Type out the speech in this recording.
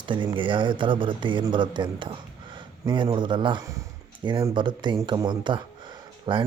ನಿಮಗೆ ಯಾವ್ಯಾವ ಥರ ಬರುತ್ತೆ, ಏನು ಬರುತ್ತೆ ಅಂತ. ನೀವೇ ನೋಡಿದ್ರಲ್ಲ ಏನೇನು ಬರುತ್ತೆ ಇನ್ಕಮ್ಮು ಅಂತ. ಲ್ಯಾಂಡ್.